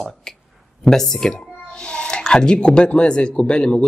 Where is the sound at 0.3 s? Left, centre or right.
Centre.